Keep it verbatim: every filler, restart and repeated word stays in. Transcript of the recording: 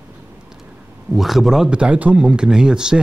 وخبرات بتاعتهم ممكن ان هي تساهم.